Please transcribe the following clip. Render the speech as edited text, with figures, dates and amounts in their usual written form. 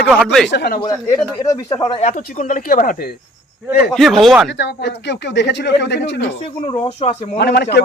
কেউ হাঁটবে? বিশ্বাস হয় না বলে। এটা বিশ্বাস হয় না, এত চিকন ডালে কি আবার হাঁটে? হে ভগবান! কেউ কেউ দেখেছিল, কেউ দেখেছিল? নিশ্চয়ই কোনো রহস্য আছে মনে হচ্ছে। মানে কেউ।